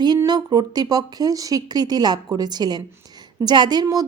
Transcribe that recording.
বিভিন্ন কর্তৃপক্ষের স্বীকৃতি লাভ করেছিলেন, যাদের মধ্যে।